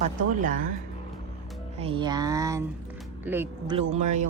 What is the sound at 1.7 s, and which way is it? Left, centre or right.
Speech, centre.